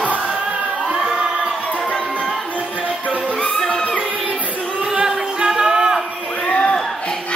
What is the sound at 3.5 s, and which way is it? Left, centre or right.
Music, centre.